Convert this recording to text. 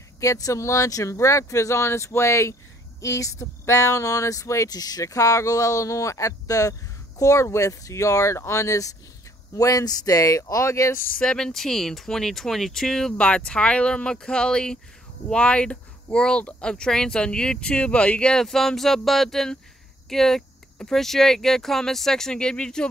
Get some lunch and breakfast on its way eastbound on its way to Chicago, Illinois at the Corwith Yard on this Wednesday, August 17, 2022 by Tyler McCulley, Wide World of Trains on YouTube. You get a thumbs up button, appreciate, get a comment section, give YouTube.